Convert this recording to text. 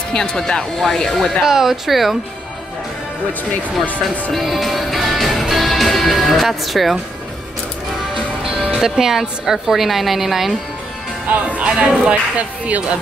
Pants with that white, with that. Oh, true. Which makes more sense to me. That's true. The pants are $49.99. Oh, and I like the feel of